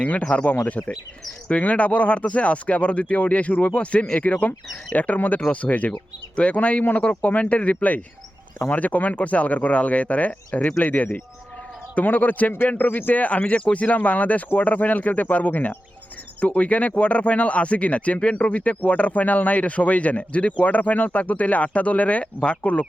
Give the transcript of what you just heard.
England হারবো আমাদের সাথে। তো ইংল্যান্ড আবারও হারতেছে, আজকে আবারও দ্বিতীয় ওডিআই শুরু হইব, সেম একই রকম একটার মধ্যে টস হয়ে যাব। তো এখন এই মনে করো কমেন্টের রিপ্লাই, আমার যে কমেন্ট করছে আলগার করে আলগায় তারে রিপ্লাই দিয়ে দিই। তো মনে করো চ্যাম্পিয়ন ট্রফিতে আমি যে কইছিলাম বাংলাদেশ কোয়ার্টার ফাইনাল খেলতে পারবো কিনা, তো ওইখানে কোয়ার্টার ফাইনাল আছে কিনা, চ্যাম্পিয়ন ট্রফিতে কোয়ার্টার ফাইনাল নাই, এটা সবাই জানে। যদি কোয়ার্টার ফাইনাল থাকতো তাহলে 8টা দলের ভাগ করলো।